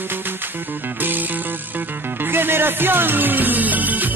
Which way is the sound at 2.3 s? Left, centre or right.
Right.